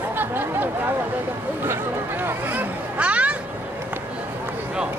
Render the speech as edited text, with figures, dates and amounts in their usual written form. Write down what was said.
啊？